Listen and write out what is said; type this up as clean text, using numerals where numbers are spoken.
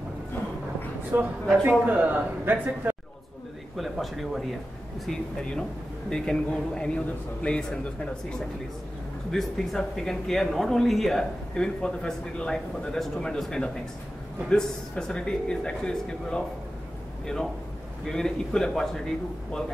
So I think that's it. Also, there's equal opportunity over here. You see that, they can go to any other place and those kind of seats actually. So these things are taken care not only here, even for the facility like for the restroom and those kind of things. So this facility is actually capable of giving an equal opportunity to all.